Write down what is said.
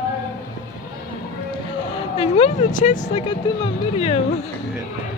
And what are the chances I got them on video?